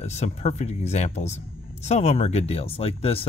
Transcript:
Some perfect examples. Some of them are good deals, like this.